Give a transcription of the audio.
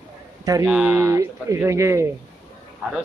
Dari Ya, seperti itu. Nggih. Harus.